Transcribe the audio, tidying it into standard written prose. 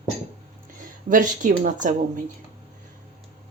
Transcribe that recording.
Вершків на це мені.